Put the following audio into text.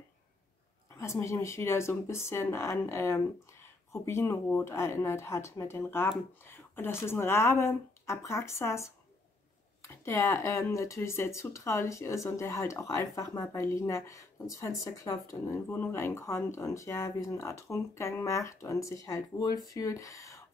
Was mich nämlich wieder so ein bisschen an Rubinrot erinnert hat mit den Raben. Und das ist ein Rabe, Abraxas, der natürlich sehr zutraulich ist und der halt auch einfach mal bei Lina ins Fenster klopft und in die Wohnung reinkommt und ja, wie so eine Art Rundgang macht und sich halt wohlfühlt.